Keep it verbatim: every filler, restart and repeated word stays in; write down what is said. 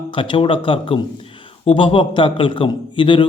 കച്ചവടക്കാർക്കും ഉപഭോക്താക്കൾക്കും ഇതൊരു.